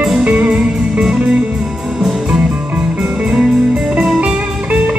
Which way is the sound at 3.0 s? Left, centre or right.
Right.